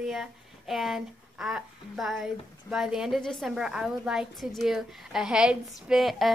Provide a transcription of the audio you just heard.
And by the end of December, I would like to do a head spin, a